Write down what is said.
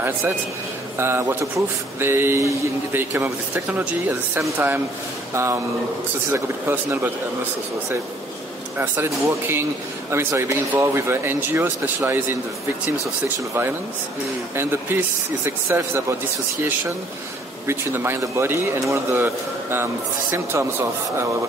Headset, waterproof. They came up with this technology. At the same time, so this is like a bit personal, but I must also say, I started working, I mean, sorry, being involved with an NGO specialized in the victims of sexual violence. And the piece is itself is about dissociation between the mind and the body, and one of the symptoms of what